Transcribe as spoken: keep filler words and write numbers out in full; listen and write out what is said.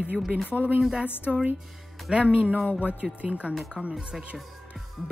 If you've been following that story, let me know what you think on the comment section.